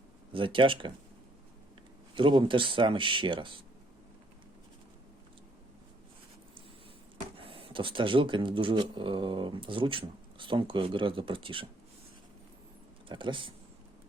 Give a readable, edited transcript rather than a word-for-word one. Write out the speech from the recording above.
Затяжка. І робимо те ж саме ще раз. Товста жилка не дуже зручно, з тонкою гораздо простіше. Так, раз.